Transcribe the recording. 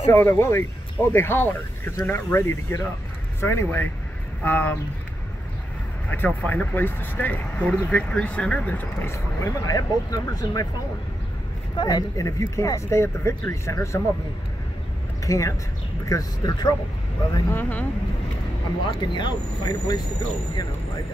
So they holler because they're not ready to get up. So anyway, I tell find a place to stay. Go to the Victory Center. There's a place for women. I have both numbers in my phone. Good. And if you can't stay at the Victory Center, some of them can't because they're troubled. Well, then I'm locking you out. Find a place to go. You know,